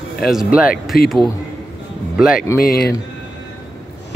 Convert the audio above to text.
As black people, black men,